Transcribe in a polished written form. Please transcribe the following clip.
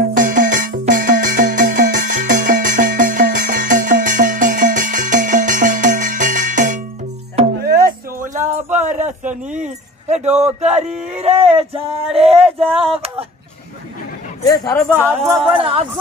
ए 16 बरसनी डोकरी रे झाड़े जावा। ए सरबा आगो बढ़ आगो।